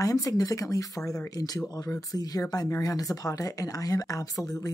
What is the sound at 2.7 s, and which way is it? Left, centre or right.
Speech, left.